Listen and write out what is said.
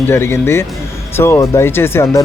జరిగింది. సో దయచేసి అందరూ.